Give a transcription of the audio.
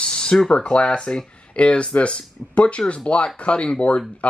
Super classy is this butcher's block cutting board.